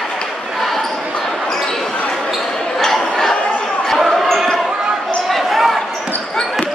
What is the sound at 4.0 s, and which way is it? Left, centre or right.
Basketball bounce, centre.